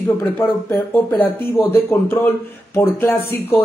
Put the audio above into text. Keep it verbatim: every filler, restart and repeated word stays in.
Preparo operativo de control por clásico.